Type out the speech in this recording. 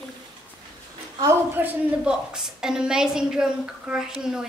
I will put in the box an amazing drum crashing noise.